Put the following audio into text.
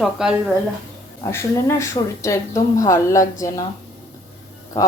সকালবেলা আসলে না শরীরটা একদম ভাল লাগছে না।